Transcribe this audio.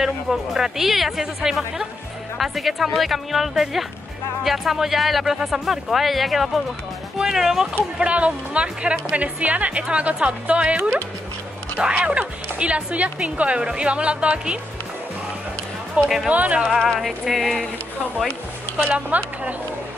Un ratillo y así eso salimos a cenar. Así que estamos de camino al hotel ya. Ya estamos ya en la Plaza San Marcos, ¿eh? Ya queda poco. Bueno, nos hemos comprado máscaras venecianas. Esta me ha costado 2 euros. 2 euros. Y la suya 5 euros. Y vamos las dos aquí. Pues que me gustaba este cowboy con las máscaras.